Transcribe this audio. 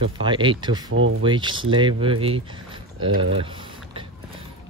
To 5, 8 to 4 wage slavery.